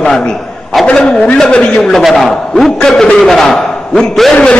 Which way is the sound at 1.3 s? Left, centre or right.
Left.